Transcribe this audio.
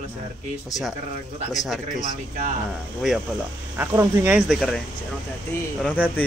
Plus hardcase stiker, engko tak stiker Plus hardcase. Malika. Nah, kuwi ya, bolo. Aku rong dingai stikere. Sik rong dadi. Rong dadi.